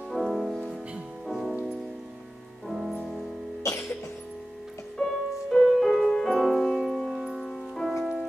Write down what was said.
(no speech)